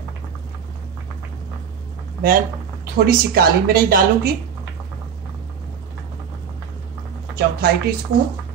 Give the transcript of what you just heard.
मैं थोड़ी सी काली मिर्च डालूंगी, चौथाई टीस्पून।